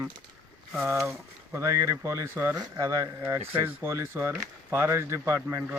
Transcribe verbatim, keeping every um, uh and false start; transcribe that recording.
ఆ, ఉదయగిరి పోలీసు వారు, అదే ఎక్సైజ్ పోలీసు వారు, ఫారెస్ట్ డిపార్ట్మెంట్.